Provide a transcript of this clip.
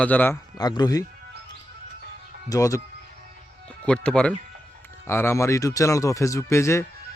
যারা আগ্রহী যোগাযোগ করতে পারেন। আর আমার ইউটিউব চ্যানেল অথবা ফেসবুক পেজে।